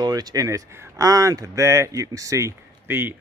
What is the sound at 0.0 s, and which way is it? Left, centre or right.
Speech, right.